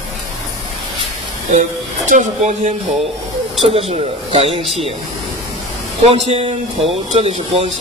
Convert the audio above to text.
这是光纤头，这个是感应器。光纤头这里是光纤。